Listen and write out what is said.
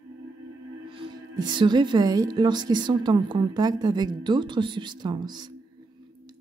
Ils se réveillent lorsqu'ils sont en contact avec d'autres substances.